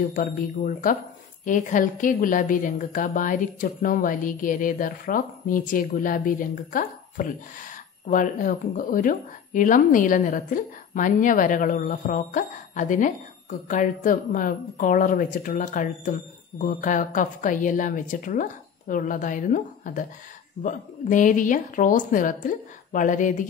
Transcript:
ऊपर भी गोल कफ, एक हल्के गुलाबी रंग का बारीक चुटनों वाली घेरेदार फ्रॉक, नीचे गुलाबी रंग का ഫ്രിൽ. ഒരു ഇളം നീല നിറത്തിൽ മഞ്ഞ വരകളുള്ള ഫ്രോക്ക്, അതിന് കഴുത്ത് കോളർ വെച്ചിട്ടുള്ള കഴുത്തും കഫ് കൈയെല്ലാം വെച്ചിട്ടുള്ളതായിരുന്നു അത്. നേരിയ റോസ് നിറത്തിൽ വളരെയധികം.